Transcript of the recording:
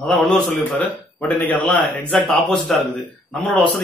அதான் வள்ளுவர் சொல்லியிருப்பாரு. பட் இன்னைக்கு அதெல்லாம் எக்ஸாக்ட் ஆப்போசிட்டா இருக்குது. நம்மளோட வசதி.